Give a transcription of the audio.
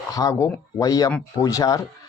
ಹಾಗೂ YM Pujar.